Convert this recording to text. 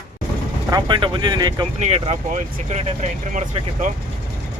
Drop point ಬಂದಿದ್ದೀನಿ ಕಂಪ್ನಿಗೆ drop. ಇಲ್ಲಿ ಸೆಕ್ಯೂರಿಟಿ ಹತ್ರ ಎಂಟ್ರಿ ಮಾಡಿಸ್ಬೇಕಿತ್ತು.